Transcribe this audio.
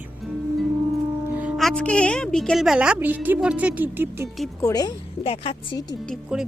আজকে বিকেলবেলা বৃষ্টি পড়ছে টিপ টিপ টিপ টিপ করে, দেখাচ্ছি টিপ টিপ করে।